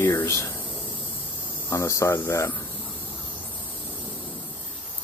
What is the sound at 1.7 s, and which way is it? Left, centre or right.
Speech, left.